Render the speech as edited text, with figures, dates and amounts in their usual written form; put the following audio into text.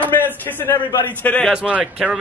Cameraman's kissing everybody today. You guys want a cameraman?